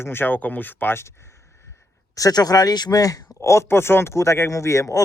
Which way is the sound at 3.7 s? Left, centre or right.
Left.